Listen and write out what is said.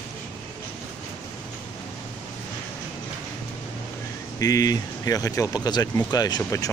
И я хотел показать мука еще почем.